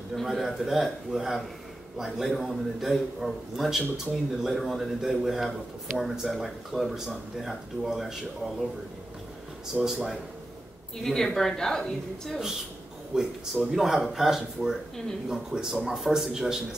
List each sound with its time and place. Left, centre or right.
0.1 s a man's voice: centre
9.7 s speech: centre
11.0 s a woman's voice: centre
13.1 s a man's voice: centre